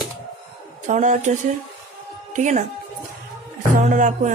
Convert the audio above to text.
Sound आया अच्छे से, ठीक है ना। साउंड आपको।